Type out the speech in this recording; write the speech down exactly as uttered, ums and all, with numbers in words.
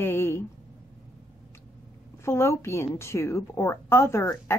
A fallopian tube or other